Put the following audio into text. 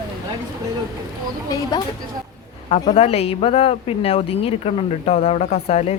അപ്പോൾ അതാ ലൈബ പിന്നെ ഒതുങ്ങിയിരിക്കണുണ്ട് കേട്ടോ. അതവിടെ കസാല.